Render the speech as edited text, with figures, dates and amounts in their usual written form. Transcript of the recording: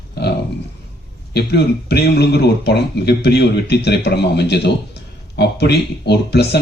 எப்படி ஒரு பிரேமலுங்கிற ஒரு படம் மிகப்பெரிய ஒரு வெற்றி திரைப்படமாக அமைஞ்சதோ, அப்படி ஒரு.